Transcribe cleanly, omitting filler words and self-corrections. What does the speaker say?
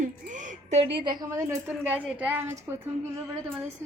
তো দিয়ে দেখো আমাদের নতুন গাছ এটা, আমি আজ প্রথম তুলবো বলে তোমাদের।